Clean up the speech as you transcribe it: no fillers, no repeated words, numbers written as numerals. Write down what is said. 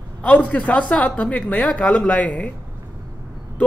और उसके साथ साथ हम एक नया कॉलम लाए हैं। तो।